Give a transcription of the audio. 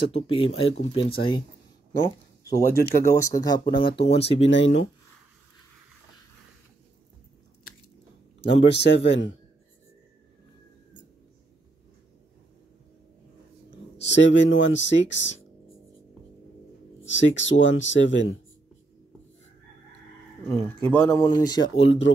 Sa 2 PM ay kumpiyansahi, no? So wa jud kagawas kaghapon ang atong 179, no? Number 7. 716 617. Kibaw na mo ni siya all draw.